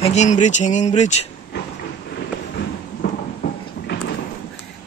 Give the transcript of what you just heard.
Hanging bridge, hanging bridge.